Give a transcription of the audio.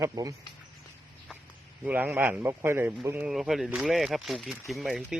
ครับผม อยู่หลังบ้านบ่ค่อยได้เบิ่งบ่ค่อยได้ดูแลครับปลูกทิมๆไว้ซื่อ